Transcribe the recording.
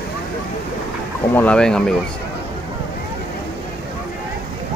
¿Cómo la ven, amigos?